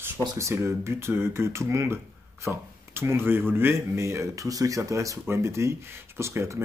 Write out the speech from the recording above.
Je pense que c'est le but que tout le monde, enfin, tout le monde veut évoluer, mais tous ceux qui s'intéressent au MBTI, je pense qu'il y a quand même